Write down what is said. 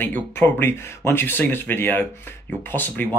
You'll probably, once you've seen this video, you'll possibly